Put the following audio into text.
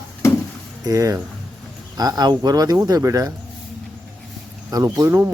એ આવું કરવાથી શું થાય બેટા? આનું કોઈનું?